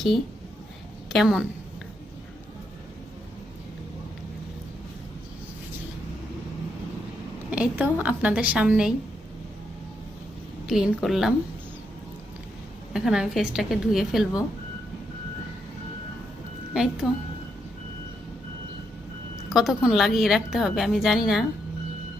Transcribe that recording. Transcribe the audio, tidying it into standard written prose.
কি কেমন। এই তো আপনাদের সামনেই ক্লিন করলাম। এখন আমি ফেসটাকে ধুয়ে ফেলবো। এই তো কতক্ষণ লাগিয়ে রাখতে হবে আমি জানি না।